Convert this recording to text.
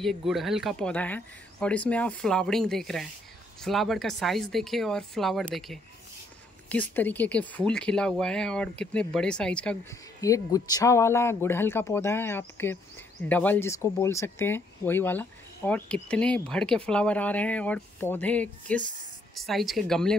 ये गुड़हल का पौधा है और इसमें आप फ्लावरिंग देख रहे हैं, फ्लावर का साइज़ देखें और फ्लावर देखें किस तरीके के फूल खिला हुआ है और कितने बड़े साइज़ का ये गुच्छा वाला गुड़हल का पौधा है, आपके डबल जिसको बोल सकते हैं वही वाला। और कितने भर के फ्लावर आ रहे हैं और पौधे किस साइज के गमले।